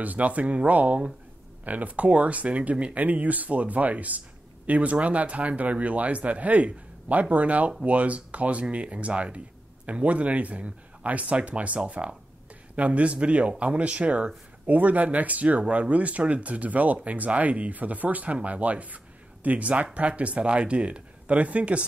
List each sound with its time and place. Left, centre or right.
0.0 s speech: right
14.7 s speech: right